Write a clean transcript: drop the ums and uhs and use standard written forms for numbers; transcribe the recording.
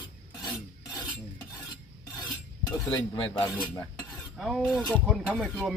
ก็สลิงไม่บานหมุนนะ เอ้าก็คนเขาไม่กลัว